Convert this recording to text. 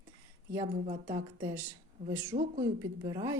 Я, бува, так теж вишукую, підбираю.